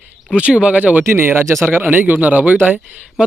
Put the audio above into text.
कृषी विभागाच्या वतीने राज्य सरकार अनेक योजना राबवित आहे. मात्र